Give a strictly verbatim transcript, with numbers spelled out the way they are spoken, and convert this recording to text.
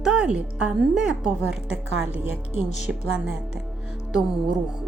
Далі, а не по вертикалі, як інші планети. Тому рух.